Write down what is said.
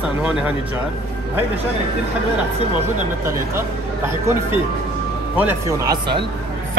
هون honey jar، وهيدي شغله كثير حلوة رح تصير موجودة من الثلاثة. رح يكون في هول فيهم عسل.